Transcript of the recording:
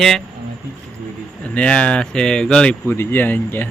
છે અને આ છે ગળી પૂરી જે અહીં.